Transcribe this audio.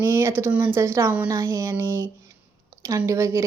आणि आता तुम्ही म्हणता श्रावण आहे आणि अंडी वगैरे.